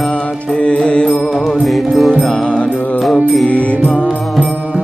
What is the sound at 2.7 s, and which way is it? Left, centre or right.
Music, left.